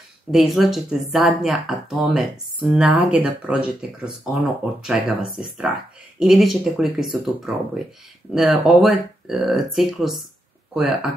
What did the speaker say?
Da izvlačite zadnje atome snage da prođete kroz ono od čega vas je strah. I vidjet ćete koliki su tu proboji. Ovo je ciklus koji